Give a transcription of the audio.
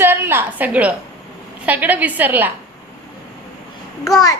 विसरला सगळं, सगळं विसरला. गॉड.